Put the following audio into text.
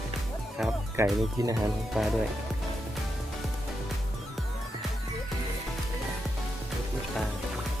ครับ ไก่นี่กินอาหารของปลาด้วย ปลา